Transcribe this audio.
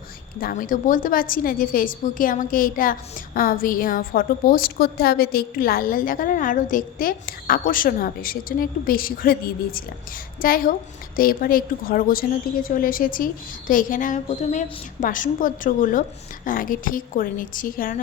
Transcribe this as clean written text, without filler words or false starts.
কিন্তু আমি তো বলতে পারছি না যে ফেসবুকে আমাকে এটা ফটো পোস্ট করতে হবে, তো একটু লাল লাল দেখালে আরও দেখতে আকর্ষণ হবে, সেজন্য একটু বেশি করে দিয়ে দিয়েছিলাম। যাই হোক, তো এবারে একটু ঘর গোছানোর দিকে চলে এসেছি। তো এখানে আমি প্রথমে বাসনপত্রগুলো আগে ঠিক করে নিচ্ছি, কেননা।